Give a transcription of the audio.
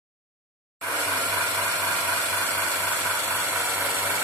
(no speech)